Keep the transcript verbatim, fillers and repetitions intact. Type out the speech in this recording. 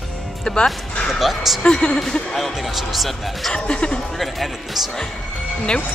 The butt? The butt? I don't think I should have said that. You're gonna edit this, right? Nope.